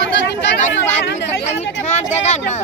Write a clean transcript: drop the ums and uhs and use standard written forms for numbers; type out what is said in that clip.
गरीब आदमी के कहीं ठान देगा ना।